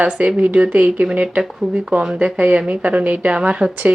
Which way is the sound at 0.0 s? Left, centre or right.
Right.